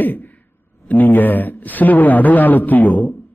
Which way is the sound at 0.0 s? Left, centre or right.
Left.